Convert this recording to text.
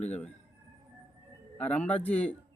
যাবে। আর আমরা যে